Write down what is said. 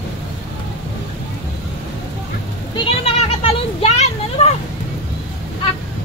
Hindi ka na makakatalon dyan! Ano ba? Ah!